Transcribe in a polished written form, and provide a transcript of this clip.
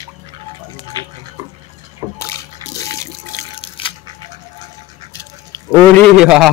अरे यार।